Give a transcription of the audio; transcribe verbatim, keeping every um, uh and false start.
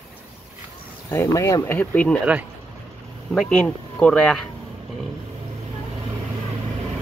Đấy, máy em hết pin nữa rồi. Made in Korea. Đấy.